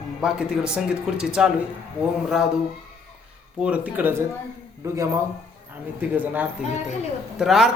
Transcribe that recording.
बाकी तिकडं संगीत खुर्ची चालू आहे. ओम, राधू पोरं तिकडंच आहेत. डुग्या माव, आम्ही तिघंजण आरती घेतोय. तर आरती.